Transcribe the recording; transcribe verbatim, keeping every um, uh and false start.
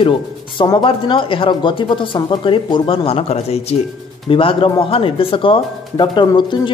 ସୋମବାର ଦିନ ଏହାର ଗତିପଥ ସମ୍ପର୍କରେ ପୂର୍ବାନୁମାନ କରାଯାଇଛି। ବିଭାଗର ମହାନିର୍ଦ୍ଦେଶକ ଡକ୍ଟର ମୃତ୍ୟୁଞ୍ଜୟ।